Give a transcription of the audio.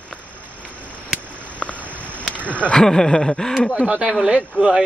Gọi thò tay vào lấy cười.